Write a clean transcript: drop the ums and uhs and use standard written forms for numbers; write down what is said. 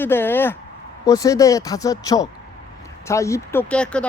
5세대 5척. 자, 잎도 깨끗하고.